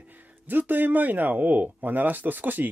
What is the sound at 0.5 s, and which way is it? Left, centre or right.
Speech, right.